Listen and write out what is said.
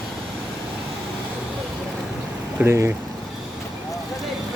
इकडे.